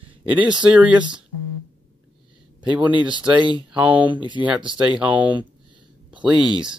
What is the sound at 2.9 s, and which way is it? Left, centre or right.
Speech, centre.